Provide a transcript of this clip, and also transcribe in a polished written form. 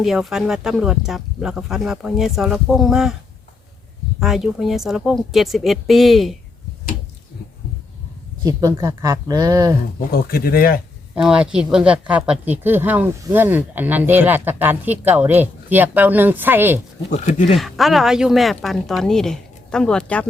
เดียวฝันว่าตำรวจจับ แล้วก็ฝันว่าพ่อใหญ่สรพงษ์มา อายุพ่อใหญ่สรพงษ์71 ปี คิดเบิ่งคักๆเด้อ ผมก็คิดอยู่ได้ยาย ยังว่าคิดเบิ่งคักๆปฏิคือเฮาเงินอันนั้นเด้ราชการที่เก่าเด้เสียเป่าหนึ่งใส่ ผมก็คิดอยู่ได้ อ้าวแล้วอายุแม่ปันตอนนี้เด้ตำรวจจับ